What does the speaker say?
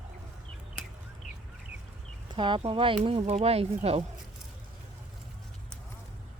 ขาบ่ไหว มือบ่ไหวคือเขา